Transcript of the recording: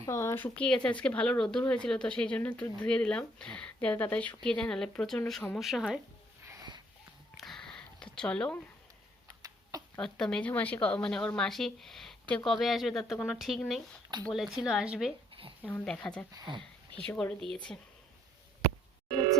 শুকিয়ে গেছে। আজকে ভালো রোদ্দুর হয়েছিল, তো সেই জন্য একটু ধুয়ে দিলাম যাতে তাড়াতাড়ি শুকিয়ে যায়, নাহলে প্রচণ্ড সমস্যা হয়। তো চলো, ওর তো মেঝো মাসি মানে ওর মাসি যে কবে আসবে তার তো কোনো ঠিক নেই, বলেছিল আসবে, এখন দেখা যাক। হিসু করে দিয়েছে। হচ্ছে।